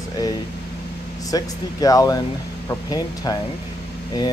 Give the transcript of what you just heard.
A 60-gallon propane tank.